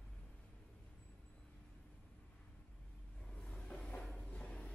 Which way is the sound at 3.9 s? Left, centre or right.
Centre.